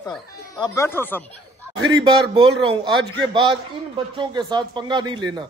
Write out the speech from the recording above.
आप बैठो सब। आखिरी बार बोल रहा हूँ, आज के बाद इन बच्चों के साथ पंगा नहीं लेना।